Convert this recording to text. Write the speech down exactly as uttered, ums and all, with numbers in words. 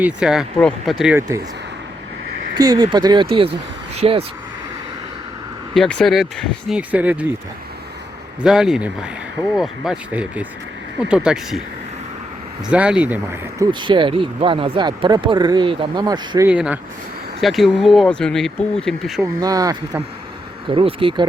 Дивіться про патріотизм. В Києві патріотизм щез, як серед сніг серед літа. Взагалі немає. О, бачите, якесь. Ну, то таксі. Взагалі немає. Тут ще рік-два назад прапори там на машинах, всякі лозунги, Путін пішов нафіг, там, русский.